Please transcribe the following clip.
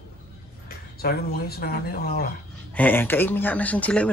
Soalnya kan wonge senengane olah-olah. Heeh, kayak minyaknya sing cilik.